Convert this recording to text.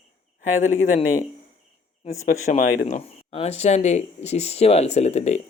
ഹൈദരലി തന്നെ നിഷ്പക്ഷമായിരുന്നു. ആശാന്റെ ശിഷ്യവാത്സല്യത്തിന്റെ.